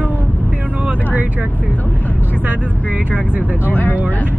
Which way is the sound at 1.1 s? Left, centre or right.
Right.